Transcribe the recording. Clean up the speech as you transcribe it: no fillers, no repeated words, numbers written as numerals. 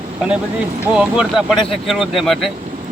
અને બધી બહુ અગવડતા પડે છે ખેડૂતને માટે.